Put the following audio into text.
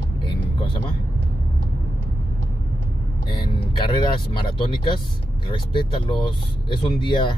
En, ¿cómo se llama? En carreras maratónicas, respétalos. Es un día.